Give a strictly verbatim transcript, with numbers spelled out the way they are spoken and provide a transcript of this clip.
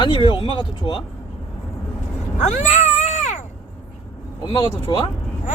아니, 왜 엄마가 더 좋아? 엄마! 엄마가 더 좋아?